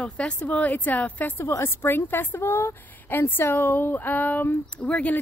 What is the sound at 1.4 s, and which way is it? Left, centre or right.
Speech, left.